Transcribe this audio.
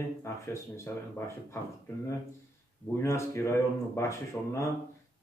Общественный советни башы Пахрутдинни, Буйнакский районну башы шонда.